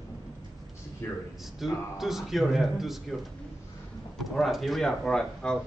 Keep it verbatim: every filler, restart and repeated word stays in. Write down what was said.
Security. It's too, too secure, yeah, too secure. All right, here we are. All right, I'll.